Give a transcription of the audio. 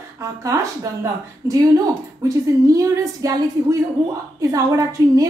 Akash Ganga. Do you know which is the nearest galaxy? Who is our actually neighbor?